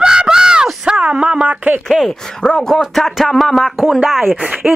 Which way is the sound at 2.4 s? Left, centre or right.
Centre.